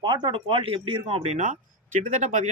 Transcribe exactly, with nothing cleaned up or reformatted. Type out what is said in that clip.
பாட்டோட குவாலிட்டி எப்படி இருக்கும் அப்படின்னா கிட்டத்தட்ட பார்த்தீங்கன்னா.